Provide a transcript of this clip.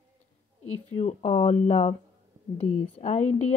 If you all love this idea.